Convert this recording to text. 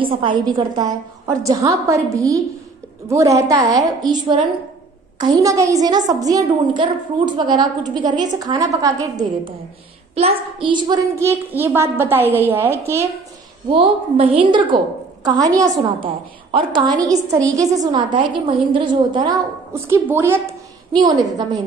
सफाई भी करता है और जहाँ पर भी वो रहता है ईश्वरन कहीं ना कहीं से ना सब्जियां ढूंढकर फ्रूट्स वगैरह कुछ भी करके इसे खाना पका के दे देता है। प्लस ईश्वरन की एक ये बात बताई गई है कि वो महेंद्र को कहानियां सुनाता है और कहानी इस तरीके से सुनाता है कि महेंद्र जो होता है ना उसकी बोरियत नहीं होने देता। महेंद्र।